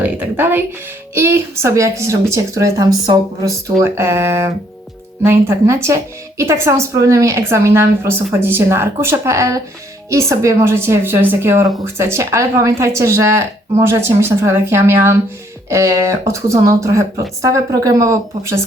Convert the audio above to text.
I tak dalej. I sobie jakieś robicie, które tam są po prostu na internecie. I tak samo z próbnymi egzaminami, po prostu wchodzicie na arkusze.pl i sobie możecie wziąć, z jakiego roku chcecie, ale pamiętajcie, że możecie mieć na przykład, jak ja miałam, odchudzoną trochę podstawę programową poprzez